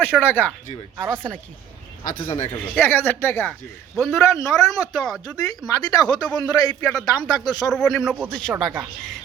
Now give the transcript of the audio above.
টাকা। জি ভাই। আর আছে নাকি? আচ্ছা জান, 1000। 1000 টাকা। জি ভাই। বন্ধুরা, নরের মতো যদি মাদিটা হতো বন্ধুরা, এই পেয়ারটার দাম থাকতো সর্বনিম্ন 2500 টাকা।